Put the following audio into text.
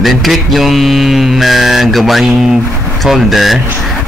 Then click yung nagawa yung folder.